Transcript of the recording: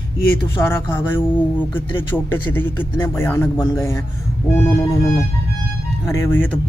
ये तो सारा खा गए। वो कितने छोटे से थे, ये कितने भयानक बन गए हैं। ओ no no no no no, अरे ये तो।